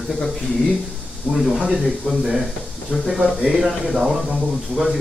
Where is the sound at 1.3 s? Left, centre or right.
Centre.